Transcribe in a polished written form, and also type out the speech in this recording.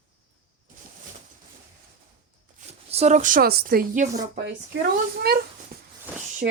46 європейський розмір. Ще